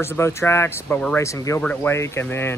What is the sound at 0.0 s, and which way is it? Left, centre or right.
Speech, centre.